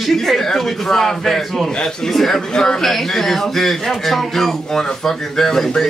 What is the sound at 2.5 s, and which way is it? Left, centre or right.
Speech, centre.